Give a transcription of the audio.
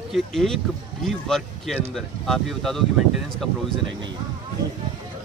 कि एक भी वर्क के अंदर आप ये बता दो कि मेंटेनेंस का प्रोविज़न है नहीं है।